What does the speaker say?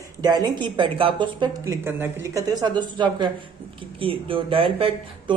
Dialling keypad का, आपको उस पर क्लिक करना है। क्लिक करते के साथ दोस्तों जो आपका जो डायल पैड।